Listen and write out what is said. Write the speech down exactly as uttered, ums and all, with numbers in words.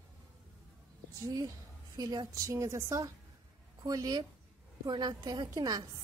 De filhotinhos, é só colher, pôr na terra que nasce.